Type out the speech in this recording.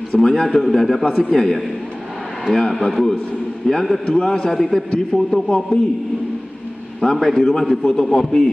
Semuanya udah ada plastiknya ya? Ya, bagus. Yang kedua saya titip di fotokopi. Sampai di rumah di fotokopi.